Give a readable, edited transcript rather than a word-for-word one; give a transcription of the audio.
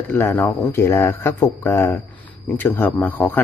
Là nó cũng chỉ là khắc phục những trường hợp mà khó khăn.